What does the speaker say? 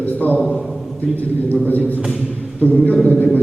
Стал 30 лет на позицию, то умрет на этой позиции.